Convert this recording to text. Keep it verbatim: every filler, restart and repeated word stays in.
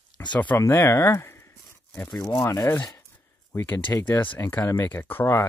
So from there, if we wanted, we can take this and kind of make a cross.